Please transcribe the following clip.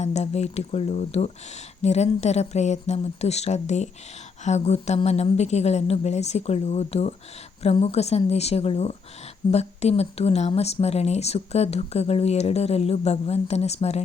ಬಾಂಧವ್ಯ ಇಟ್ಟುಕೊಳ್ಳುವುದು, ನಿರಂತರ ಪ್ರಯತ್ನ ಮತ್ತು ಶ್ರದ್ಧೆ ಹಾಗೂ ತಮ್ಮ ನಂಬಿಕೆಗಳನ್ನು ಬೆಳೆಸಿಕೊಳ್ಳುವುದು. ಪ್ರಮುಖ ಸಂದೇಶಗಳು: ಭಕ್ತಿ ಮತ್ತು ನಾಮಸ್ಮರಣೆ, ಸುಖ ದುಃಖಗಳು ಎರಡರಲ್ಲೂ ಭಗವಂತನ ಸ್ಮರಣೆ.